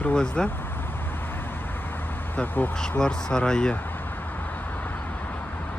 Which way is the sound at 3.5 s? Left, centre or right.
Centre.